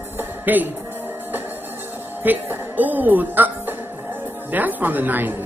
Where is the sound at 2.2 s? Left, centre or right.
Right.